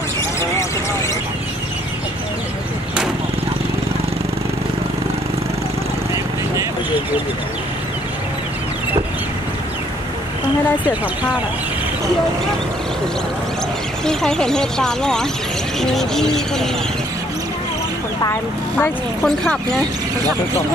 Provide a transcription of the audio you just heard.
ต้องให้ได้เสียสัมภาษณ์อ่ะ มีใครเห็นเหตุการณ์มั้งวะ มีพี่คนตาย ได้คนขับไง